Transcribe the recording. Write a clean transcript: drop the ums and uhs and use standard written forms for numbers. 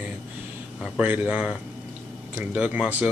And I pray that I conduct myself.